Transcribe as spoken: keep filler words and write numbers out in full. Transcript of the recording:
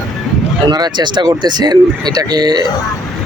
ওনারা চেষ্টা করতেছেন এটাকে।